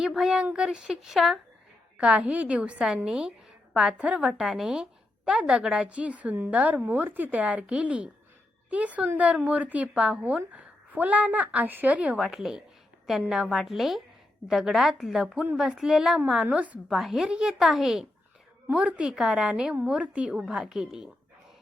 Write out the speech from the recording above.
भयंकर शिक्षा. काही दिवसांनी पाथरवटाने त्या दगडाची सुंदर मूर्ती तयार केली. ती सुंदर मूर्ती पाहून फुलांना आश्चर्य वाटले. त्यांना वाटले, दगडात लपून बसलेला माणूस बाहेर येत आहे. मूर्तिकाराने मूर्ती उभा केली.